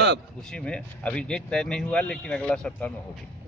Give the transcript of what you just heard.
उसी में अभी डेट तय नहीं हुआ, लेकिन अगला सप्ताह में होगी।